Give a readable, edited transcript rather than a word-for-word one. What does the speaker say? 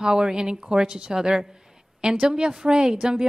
Empower and encourage each other. And don't be afraid. Don't be